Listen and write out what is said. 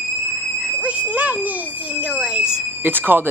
What's that noise? It's called a